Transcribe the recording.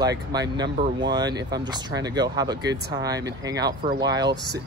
Like my number one if I'm just trying to go have a good time and hang out for a while, sit